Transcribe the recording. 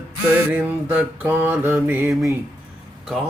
தெரிந்த காலమేమి?